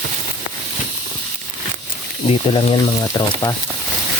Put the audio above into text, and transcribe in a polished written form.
Dito lang yan mga tropa.